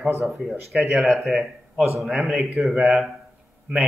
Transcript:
Hazafias kegyelete azon emlékkővel, mely.